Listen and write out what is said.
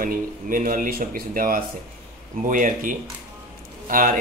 মানে ম্যানুয়ালি সব কিছু দেওয়া আছে বই আর কি। আর।